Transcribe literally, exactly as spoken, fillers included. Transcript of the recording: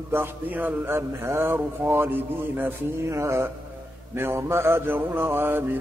تَحْتِهَا الْأَنْهَارُ خَالِدِينَ فِيهَا ۚ نِعْمَ أَجْرُ الْعَامِلِينَ.